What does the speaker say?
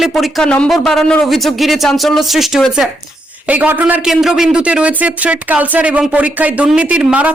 পরীক্ষা নম্বর বাড়ানোর অভিযোগ ঘিরে চাঞ্চল্য সৃষ্টি হয়েছে। এই ঘটনার কেন্দ্রবিন্দুতে রয়েছে থ্রেট কালচার এবং পরীক্ষায় দুর্নীতির।